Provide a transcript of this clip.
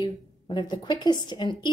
One of the quickest and